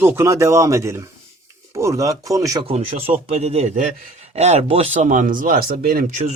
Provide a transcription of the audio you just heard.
Dokuna devam edelim. Burada konuşa konuşa, sohbet ede ede, eğer boş zamanınız varsa benim çözüm